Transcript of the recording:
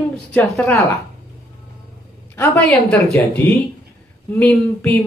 Sejahtera lah. Apa yang terjadi? Mimpi.